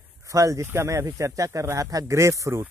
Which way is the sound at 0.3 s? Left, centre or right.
Right.